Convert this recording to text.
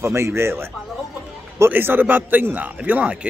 For me, really. But it's not a bad thing, that. If you like it.